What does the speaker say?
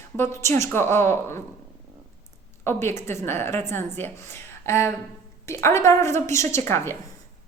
Bo ciężko o obiektywne recenzje. Ale bardzo pisze ciekawie.